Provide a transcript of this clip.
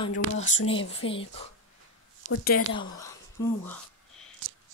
Du machst du neben. Und der da.